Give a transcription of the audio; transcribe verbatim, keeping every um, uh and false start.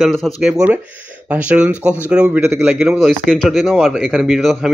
চ্যানেলটা সাবস্ক্রাইব করবে, পাশে কমেন্ট করবে, ভিডিওতে লাইক করে তো স্ক্রিনশট দিয়ে নাও। আর এখানে ভিডিওটা।